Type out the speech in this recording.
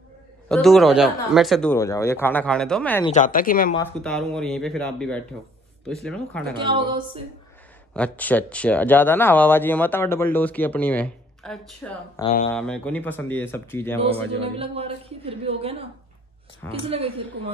तो दूर हो जाओ मेरे से, दूर हो जाओ। ये खाना खाने दो, मैं नहीं चाहता कि मैं मास्क उतारूं और यहीं पे फिर आप भी बैठे हो, तो इसलिए मेरे को खाना खाने क्या होगा उससे? अच्छा, ज्यादा ना हवाबाजी मत आओ डबल डोज की अपनी में। अच्छा। हाँ, मेरे को नहीं पसंद ये सब चीजें हवाबाजी वाली। लगवा रखी फिर भी हो गया ना। हाँ। किसने गई फिर?